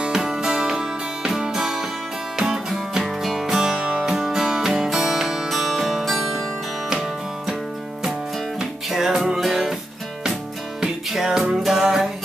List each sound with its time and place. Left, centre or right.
0.0 s music: centre
8.5 s music: centre
11.1 s music: centre